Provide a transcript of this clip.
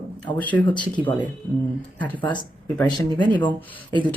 অবশ্যই হচ্ছে কি বলে 31st preparation নেবেন এবং এই দুটি।